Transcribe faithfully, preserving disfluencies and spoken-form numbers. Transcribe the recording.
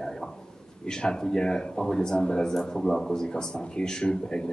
És hát ugye, ahogy az ember ezzel foglalkozik, aztán később egyre